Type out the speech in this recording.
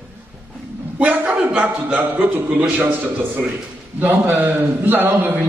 We are coming back to that. Go to Colossians chapter 3. Donc, nous allons revenir.